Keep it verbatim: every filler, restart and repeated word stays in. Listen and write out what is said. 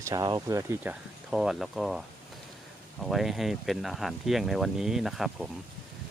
เช้าเพื่อที่จะทอดแล้วก็ เอาไว้ให้เป็นอาหารเที่ยงในวันนี้นะครับผม